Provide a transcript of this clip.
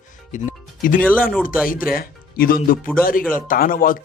ಇದನ್ನೆಲ್ಲ ನೋಡ್ತಾ ಇದ್ರೆ ಇದೊಂದು ಪುಡಾರಿಗಳ ತಾಣವಾಗಿ.